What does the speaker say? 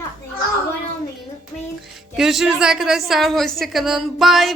Atmayı ve abone olmayı unutmayın. Görüşürüz arkadaşlar. Hoşçakalın. Bye.